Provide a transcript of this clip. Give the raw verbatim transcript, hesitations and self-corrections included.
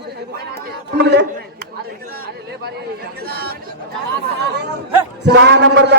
सहा नंबरचा.